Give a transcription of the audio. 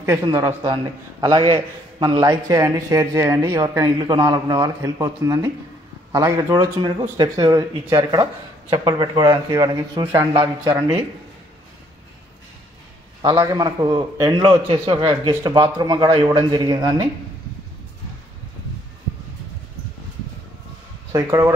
Notification ద్వారా వస్తుందండి. అలాగే మనం లైక్ చేయండి, షేర్ చేయండి, ఎవరికైనా ఇల్లు కొనాలనుకునే వాళ్ళకి హెల్ప్ అవుతుందండి. అలాగే ఇక్కడ చూడొచ్చు, మీకు స్టెప్స్ ఇచ్చారు. ఇక్కడ చెప్పలు పెట్టుకోవడానికి మనకి షూ స్టాండ్ లాగా ఇచ్చారండి. అలాగే మనకు ఎండ్లో వచ్చేసి ఒక గెస్ట్ బాత్రూమ్ కూడా ఇవ్వడం జరిగిందండి. సో ఇక్కడ కూడా.